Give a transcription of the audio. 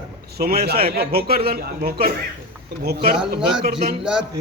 Somaiya Saheb, Bhokardan Bhokar Bhokar Jalna Bhokardan. जिल्ह्यात.